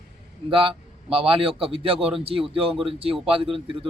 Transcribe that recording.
ఇంకా వాళ్ళ యొక్క విద్య గురించి, ఉద్యోగం గురించి, ఉపాధి గురించి తిరుగుతూ.